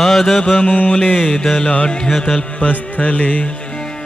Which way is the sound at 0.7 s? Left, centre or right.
Left.